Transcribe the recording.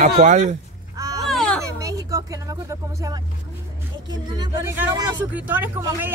¿A cuál? A uno de México, que no me acuerdo cómo se llama. Es que no me acuerdo. Llegaron unos suscriptores como a media.